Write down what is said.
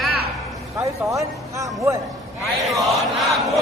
ไกรสอนข้ามห้วย